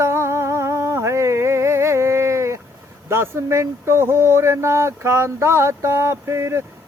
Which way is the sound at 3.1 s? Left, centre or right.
Right.